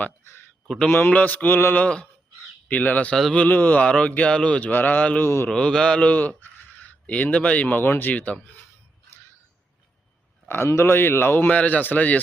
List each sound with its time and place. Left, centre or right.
0.9 s mantra: left
1.8 s mantra: centre
2.6 s speech: left
3.8 s mantra: centre
4.7 s speech: left
5.2 s a man's voice: left
5.5 s mantra: centre
6.1 s speech: left
7.8 s mantra: left
8.1 s speech: left
10.5 s a man's voice: left
11.5 s speech: left